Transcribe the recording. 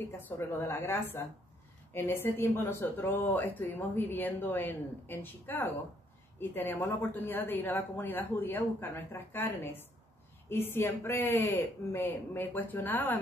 Sobre lo de la grasa. En ese tiempo nosotros estuvimos viviendo en Chicago y teníamos la oportunidad de ir a la comunidad judía a buscar nuestras carnes. Y siempre me cuestionaba.